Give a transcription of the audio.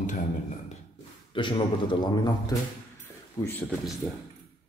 Təmirləndir. Döşəmə burada da laminatdır. Bu hissədə bizdə.